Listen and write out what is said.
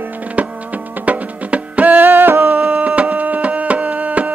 Hey, oh.